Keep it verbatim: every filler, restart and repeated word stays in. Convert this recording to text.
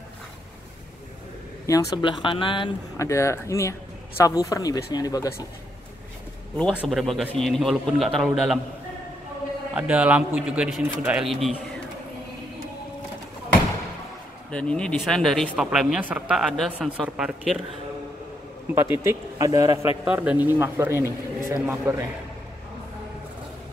Yang sebelah kanan ada ini ya, subwoofer nih biasanya di bagasi. Luas sebenarnya bagasinya ini walaupun nggak terlalu dalam. Ada lampu juga di sini sudah L E D. Dan ini desain dari stop lampnya serta ada sensor parkir empat titik, ada reflektor, dan ini mufflernya nih, desain mufflernya.